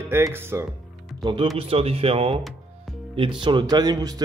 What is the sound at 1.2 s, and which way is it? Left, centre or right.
Speech, right.